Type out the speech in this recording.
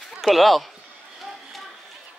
Kolla där.